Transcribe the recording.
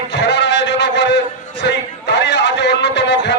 খেলার আয়োজন করে, সেই তারই আজ অন্যতম খেলা।